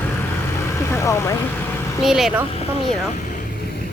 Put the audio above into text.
มีทางออกไหม มีเลยเนาะก็ต้องมีเนาะ